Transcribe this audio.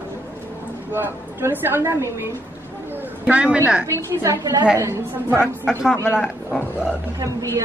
What? Do you want to sit on there, Mimi? Try and relax. I think she's like 11. Okay. Well, I can't relax. Oh my god. Can be.